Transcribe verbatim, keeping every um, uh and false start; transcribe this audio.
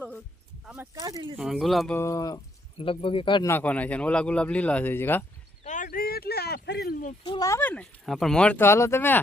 આમાં કાઢી લીધું. ગુલાબ લગભગ એ કાઢી નાખવાના છે અને ઓલા ગુલાબ લીલા છે કા? કાઢી એટલે આ ફરી ફૂલ આવે ને. હા, પણ મોર તો હાલો તમે.